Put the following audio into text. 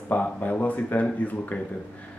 Spa by L'Occitane is located.